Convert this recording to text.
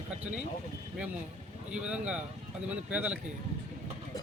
ఖర్చుని మేము ఈ విధంగా 10 మంది పేదలకి.